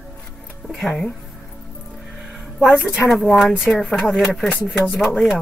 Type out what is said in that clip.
Okay. Why is the Ten of Wands here for how the other person feels about Leo?